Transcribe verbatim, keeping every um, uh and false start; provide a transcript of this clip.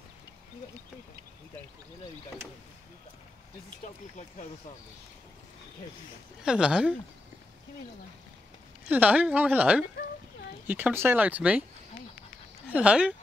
You got this too? We don't. Hello, don't. Does this dog look like Colonel Sanders? Hello. Come here, little one. Hello. Oh, hello. You come to say hello to me? Hello.